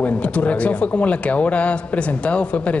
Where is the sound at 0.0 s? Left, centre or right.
Left.